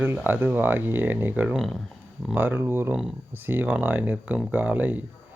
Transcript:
அது வாகியே நிகழும் மருள் உறும் சீவனாய் நிற்கும் காலை.